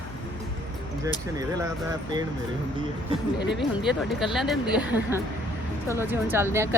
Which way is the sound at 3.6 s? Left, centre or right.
Centre.